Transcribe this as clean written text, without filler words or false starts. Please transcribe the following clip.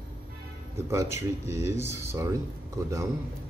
The battery is, sorry, go down.